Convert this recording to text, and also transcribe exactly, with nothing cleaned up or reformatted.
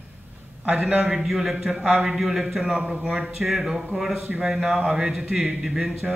આજના video lecture આ video લેક્ચરનો આપણો પોઈન્ટ છે રોકડ સિવાયના અવેજથી ડિબેન્ચર.